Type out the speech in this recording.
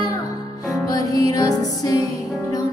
But he doesn't say no.